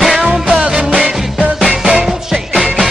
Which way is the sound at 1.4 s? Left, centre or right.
Centre.